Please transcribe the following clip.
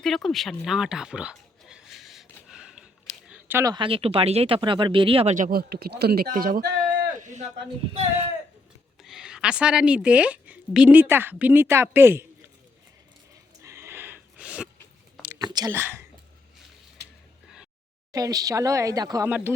কীরকম সন্নাটা পুরো। চলো আগে একটু বাড়ি যাই, তারপর আবার বেরিয়ে আবার যাবো, একটু কীর্তন দেখতে যাব। আশারানী দে, বিনীতা বিনীতা পে। চলো ফ্রেন্ডস, চলো এই দেখো আমার দুই।